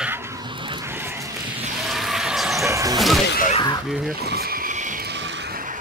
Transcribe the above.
Especially the fighting you here.